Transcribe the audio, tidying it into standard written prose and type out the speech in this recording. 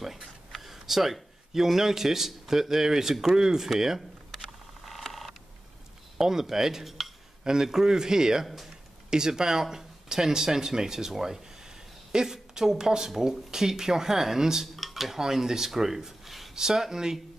So you'll notice that there is a groove here on the bed, and the groove here is about 10 centimeters away. If at all possible, keep your hands behind this groove. Certainly